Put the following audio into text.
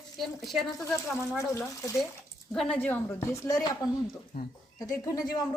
शेणाचं जर प्रमाण वाढवलं तर ते घनजीवामृत, जे स्लरी आपण म्हणतो, तर ते घनजीवामृत.